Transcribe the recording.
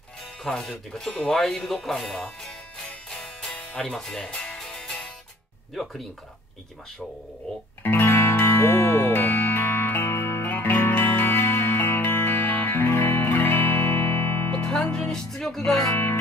感じるというか、ちょっとワイルド感がありますね。ではクリーンからいきましょう。おー。単純に出力が